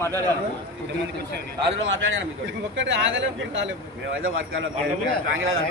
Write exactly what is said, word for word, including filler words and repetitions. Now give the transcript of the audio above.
మాట్లాడాను, కారులో మాట్లాడాను మీతో. ఒక్కటి ఆగలేము, రాలేము. మేమైతే వర్గాల్లో.